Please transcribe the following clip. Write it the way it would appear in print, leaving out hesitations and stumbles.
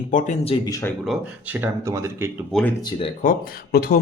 Important যে বিষয়গুলো সেটা আমি তোমাদেরকে একটু বলে দিচ্ছি। দেখো, প্রথম।